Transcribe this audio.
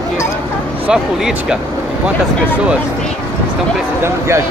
Só política, enquanto as pessoas estão precisando de ajuda.